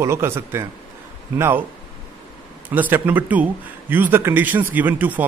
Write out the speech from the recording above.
Follow कर सकते हैं। Now the step number 2, use the conditions given to form.